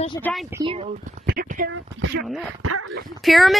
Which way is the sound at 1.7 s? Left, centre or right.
Right.